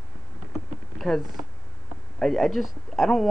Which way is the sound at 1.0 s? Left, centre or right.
Centre.